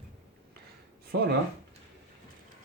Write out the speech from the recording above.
Sonra.